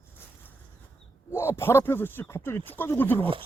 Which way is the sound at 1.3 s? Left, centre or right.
Centre.